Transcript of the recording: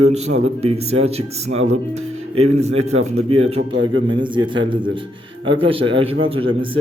Görüntüsünü alıp bilgisayar çıktısını alıp evinizin etrafında bir yere toprağa gömmeniz yeterlidir. Arkadaşlar, Ercüment Hocam.